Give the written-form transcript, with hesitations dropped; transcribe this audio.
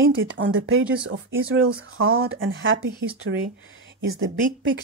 Painted on the pages of Israel's hard and happy history is the big picture.